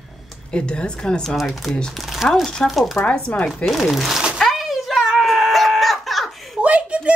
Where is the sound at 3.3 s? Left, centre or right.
Left.